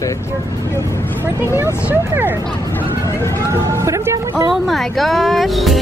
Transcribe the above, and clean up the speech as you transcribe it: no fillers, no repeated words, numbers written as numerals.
Your birthday nails? Show her. Put them down like that. Oh my gosh.